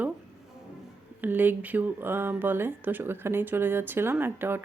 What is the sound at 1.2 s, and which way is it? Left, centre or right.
Speech, right.